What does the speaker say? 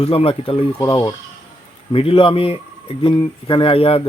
বুঝলাম না কিতার লাগি করা ওর। মিডিলও আমি একদিন এখানে আইয়া।